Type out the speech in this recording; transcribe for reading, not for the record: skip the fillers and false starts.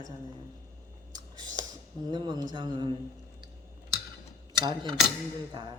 하잖아요. 먹는 명상은 저한테는 좀 힘들다.